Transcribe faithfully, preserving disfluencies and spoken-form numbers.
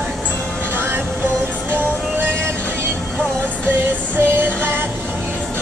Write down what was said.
My folks won't let me 'cause they say that she's.